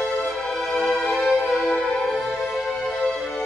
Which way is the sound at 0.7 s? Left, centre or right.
Centre.